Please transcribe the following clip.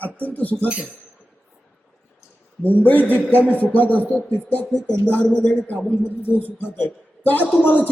अत्यंत सुखात आहे. मुंबईत जितका मी सुखात असतो, तितकाच मी कंदाहारमध्ये आणि काबूलमध्ये सुद्धा सुखात आहे. का तुम्हाला?